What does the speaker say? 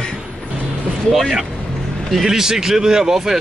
Nå, ja. I kan lige se klippet her, hvorfor jeg.